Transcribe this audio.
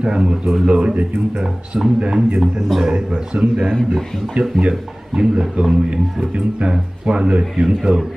Ta mọi tội lỗi để chúng ta xứng đáng dâng thánh lễ và xứng đáng được Chúa chấp nhận những lời cầu nguyện của chúng ta qua lời chuyển cầu.